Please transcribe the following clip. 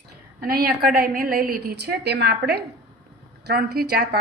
અને અહીંયા કડાઈ મેં લઈ લીધી છે, તેમાં આપણે 3થી 4.